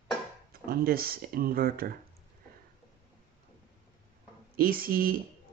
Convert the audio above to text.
On this inverter. AC.